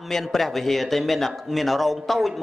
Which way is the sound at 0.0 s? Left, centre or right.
Centre.